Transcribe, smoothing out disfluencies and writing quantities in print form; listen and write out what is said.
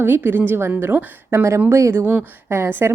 பிரிஞ்சு வந்துடும். நம்ம ரொம்ப எதுவும் சிரமம்.